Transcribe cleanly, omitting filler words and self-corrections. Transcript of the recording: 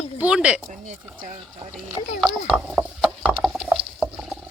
பூண்டு.